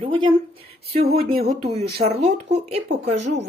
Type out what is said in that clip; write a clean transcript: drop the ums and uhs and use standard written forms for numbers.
Людям. Сьогодні готую шарлотку і покажу.